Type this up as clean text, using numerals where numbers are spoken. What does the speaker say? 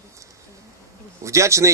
Вдячний.